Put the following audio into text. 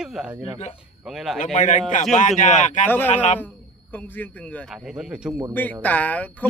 Là như nào? Có nghĩa là anh mày đánh cả ba nhà can ăn lắm. Không riêng từng người. Vẫn phải chung một bị tả không.